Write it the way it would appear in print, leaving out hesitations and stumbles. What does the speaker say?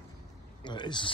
It's